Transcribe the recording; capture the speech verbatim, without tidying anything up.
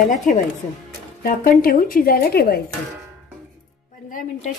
ठेवायचं, झाकण ठेवून शिजायला ठेवायचं. पंधरा मिनटं.